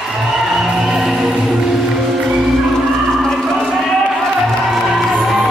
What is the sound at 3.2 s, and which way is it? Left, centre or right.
Music, centre.